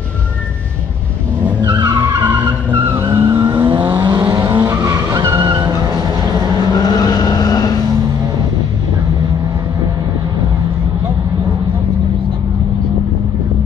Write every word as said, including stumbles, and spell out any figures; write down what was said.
(no speech)